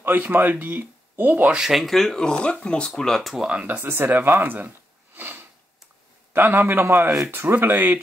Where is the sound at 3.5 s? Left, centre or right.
Right.